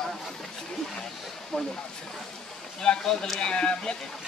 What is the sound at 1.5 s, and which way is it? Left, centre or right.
Speech, centre.